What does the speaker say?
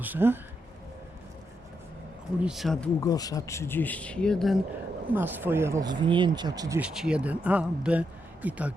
Ulica Długosza 31 ma swoje rozwinięcia 31A, B i tak.